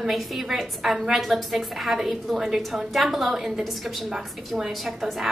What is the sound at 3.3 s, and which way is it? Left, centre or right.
Speech, centre.